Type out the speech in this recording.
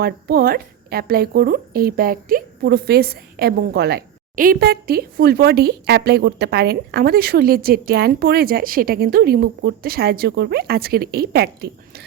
পর অ্যাপ্লাই করুন এই প্যাকটি পুরো ফেস এবং গলায়। এই প্যাকটি full body apply করতে পারেন। আমাদের শরীরের যে ট্যান পড়ে যায় সেটা কিন্তু রিমুভ করতে সাহায্য করবে আজকের এই প্যাকটি।